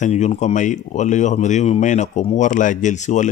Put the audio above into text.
Yun ko may wala yoo xam ne réew mi may na ko mu war laa jël si wala.